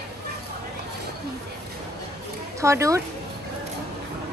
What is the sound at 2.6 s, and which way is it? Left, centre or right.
Speech, centre.